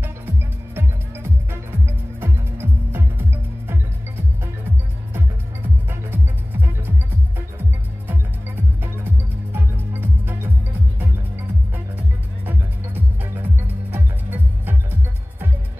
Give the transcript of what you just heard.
(no speech)